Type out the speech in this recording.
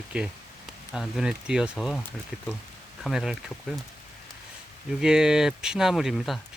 이렇게 눈에 띄어서 이렇게 또 카메라를 켰고요. 이게 피나물입니다.